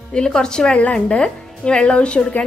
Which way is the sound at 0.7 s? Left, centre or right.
Left.